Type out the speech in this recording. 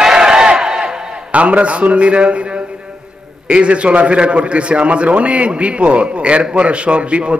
আমরা সুন্নিরা এই যে চলাফেরা করতেছি, আমাদের অনেক বিপদ, এরপর সব বিপদ।